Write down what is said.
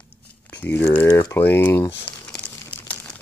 Pewter airplanes.